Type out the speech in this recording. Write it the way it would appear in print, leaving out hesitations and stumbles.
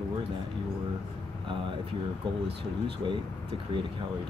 That if your goal is to lose weight, to create a calorie